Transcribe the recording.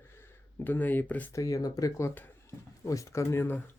До неї пристає, наприклад, ось тканина.